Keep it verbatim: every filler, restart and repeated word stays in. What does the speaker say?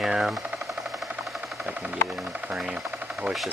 M. If I can get it in frame. I wish this